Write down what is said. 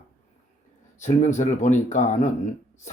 설명서를 보니까는.